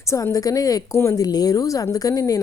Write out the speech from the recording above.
So అందుకనే ఎక్కువ మంది లేరు. సో అందుకని నేను.